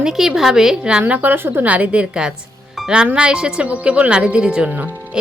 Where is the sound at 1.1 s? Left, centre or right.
Right.